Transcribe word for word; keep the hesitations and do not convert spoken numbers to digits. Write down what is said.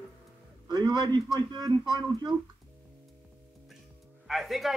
Are you ready for my third and final joke? I think I.